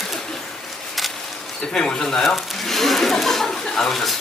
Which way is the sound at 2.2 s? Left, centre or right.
Centre.